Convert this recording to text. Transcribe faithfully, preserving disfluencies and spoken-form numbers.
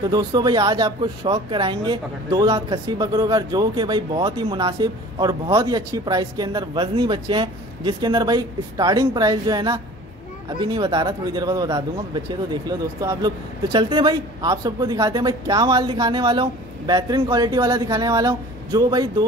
तो दोस्तों भाई आज आपको शौक कराएंगे दो दांत खस्सी बकरों का, जो कि भाई बहुत ही मुनासिब और बहुत ही अच्छी प्राइस के अंदर वजनी बच्चे हैं, जिसके अंदर भाई स्टार्टिंग प्राइस जो है ना, अभी नहीं बता रहा, थोड़ी देर बाद बता दूंगा। बच्चे तो देख लो दोस्तों आप लोग। तो चलते हैं भाई, आप सबको दिखाते हैं भाई क्या माल दिखाने वाला हूँ, बेहतरीन क्वालिटी वाला दिखाने वाला हूँ, जो भाई दो।